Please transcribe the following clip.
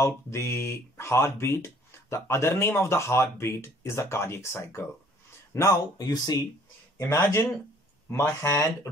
The heartbeat, the other name of the heartbeat is the cardiac cycle. Now you see, imagine my hand.